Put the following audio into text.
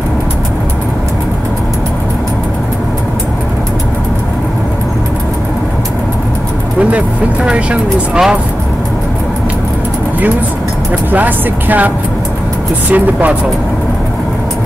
When the filtration is off, use a plastic cap to seal the bottle.